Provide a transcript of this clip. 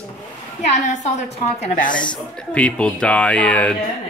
Yeah, I know that's all they're talking about is people dying.